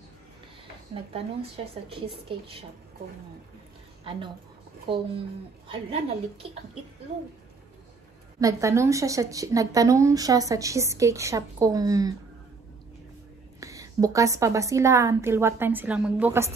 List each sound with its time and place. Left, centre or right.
1.9 s a woman's voice: centre
4.0 s a woman's voice: centre
8.4 s a woman's voice: centre
13.6 s a woman's voice: centre